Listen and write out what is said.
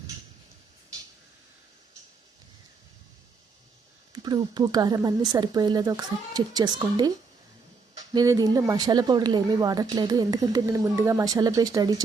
ఇప్పుడు ఉప్పు కారం అన్నీ సరిపోయేలేదో ఒకసారి చెక్ చేసుకోండి. నేను దీనిలో మసాలా పౌడర్లు ఏమీ వాడట్లేదు, ఎందుకంటే నేను ముందుగా మసాలా పేస్ట్ రెడీ.